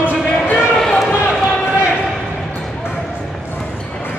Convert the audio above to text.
Beautiful.